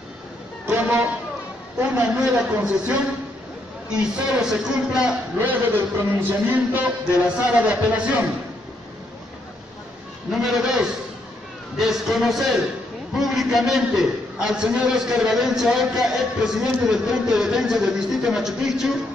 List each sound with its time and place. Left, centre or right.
0.7 s music: right
1.8 s a man's voice: centre
5.4 s a man's voice: right
10.3 s a man's voice: centre